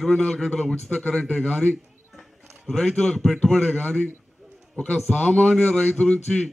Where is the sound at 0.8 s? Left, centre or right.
Centre.